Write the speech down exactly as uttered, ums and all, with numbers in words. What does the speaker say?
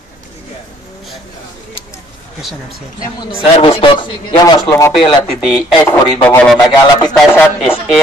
Köszönöm szépen. Szervusztok! Javaslom a bérleti díj egy forintba való megállapítását, és